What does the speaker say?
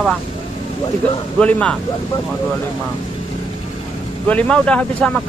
Apa? 25. Oh, 25. 25 udah bisa makan.